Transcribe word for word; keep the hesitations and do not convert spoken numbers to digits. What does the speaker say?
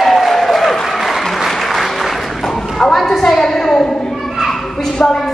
I want to say a little, we should go in.